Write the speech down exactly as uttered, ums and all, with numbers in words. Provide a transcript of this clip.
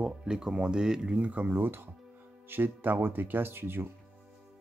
Les commander l'une comme l'autre chez Taroteca Studio.